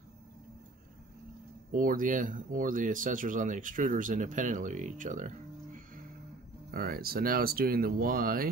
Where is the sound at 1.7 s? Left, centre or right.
Right.